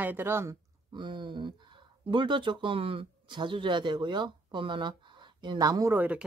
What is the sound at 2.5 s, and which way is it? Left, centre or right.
Speech, right.